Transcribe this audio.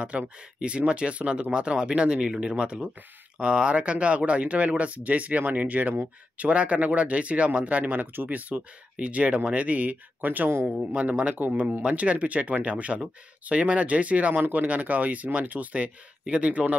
మాత్రం ఈ సినిమా చేస్తున్నందుకు మాత్రం అభినందనీయులు నిర్మాతలు. ఆ రకంగా కూడా ఇంటర్వెల్ కూడా జై శ్రీరామ్ అని ఎండ్ చేయడము, చివరాఖరణ కూడా జై శ్రీరామ్ మంత్రాన్ని మనకు చూపిస్తూ ఇది చేయడం అనేది కొంచెం మనకు మంచిగా అనిపించేటువంటి అంశాలు. సో ఏమైనా జై శ్రీరామ్ అనుకోని కనుక ఈ సినిమాని చూస్తే ఇక దీంట్లో ఉన్న